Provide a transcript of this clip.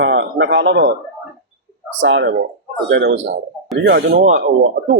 နှစ်ခါတော့စားတယ်ပေါ့။ကိုကြိုက်တဲ့ဥစ္စာပေါ့။အဓိကကျွန်တော်ကဟိုအတု